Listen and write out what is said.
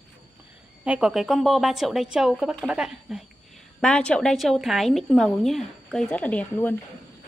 Đây có cái combo 3 chậu đai châu các bác ạ. Đây. 3 chậu đai châu Thái mix màu nhá. Cây rất là đẹp luôn.